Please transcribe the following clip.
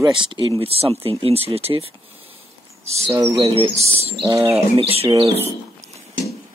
Rest in with something insulative. So whether it's a mixture of